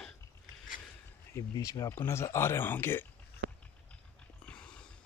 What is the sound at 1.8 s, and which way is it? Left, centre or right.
Speech, left.